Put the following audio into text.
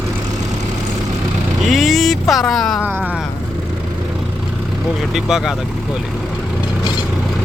E पारा बघू शकता, डिब्बा का आता किती खोल आहे.